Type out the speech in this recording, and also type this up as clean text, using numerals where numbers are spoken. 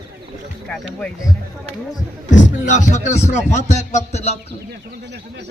বিসমিল্লাহ, সকলে সূরা ফাতিহা একবার তেলাওয়াত করুন।